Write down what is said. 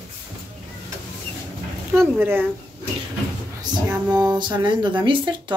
Amore, stiamo salendo da Mr.